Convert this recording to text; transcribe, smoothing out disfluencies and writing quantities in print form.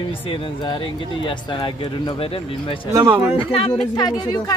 ሚሴንን ዛሬ እንግዲህ እያስተናገዱን ነው። በደንብ ይመቻል። ለማመን እና የምታገቢው።